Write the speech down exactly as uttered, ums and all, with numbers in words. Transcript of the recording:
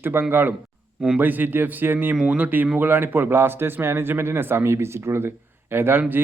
ബംഗാളും Mumbai city F C എന്നീ മൂന്ന് ടീമുകളാണിപ്പോൾ ബ്ലാസ്റ്റേഴ്സ് മാനേജ്മെന്റിനെ സമീപിച്ചിട്ടുള്ളത്. ഏതായാലും ജി.